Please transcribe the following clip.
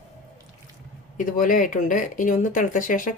ഇതുപോലെ ആയിട്ടുണ്ട്. ഇനി ഒന്ന് തണുത്ത ശേഷം.